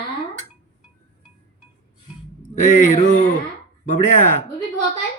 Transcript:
ए hero बबड्या. बबी भोकाल.